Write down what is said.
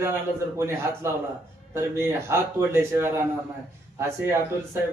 संविधानाला जर कोणी हात लावला तर मी हात तोडल्याशिवाय राहणार नाही, असे अटोल साहेब.